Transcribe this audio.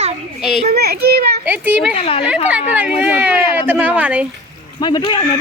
အေး မမေအကြီးပဲ အေးကြီးပဲ တက်လာလေ တက်လာလေတနာပါလေ မိုင်မတွေ့ရနော်။